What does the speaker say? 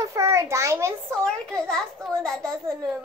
Prefer a diamond sword because that's the one that doesn't.